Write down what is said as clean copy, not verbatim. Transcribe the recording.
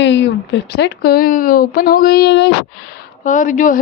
Website open हो गई है गाइस। और जो है।